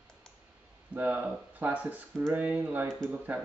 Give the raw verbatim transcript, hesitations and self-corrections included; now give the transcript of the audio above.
The plastic screen like we looked at.